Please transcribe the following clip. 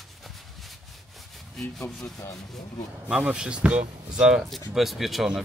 I dobrze ten. Mamy wszystko zabezpieczone.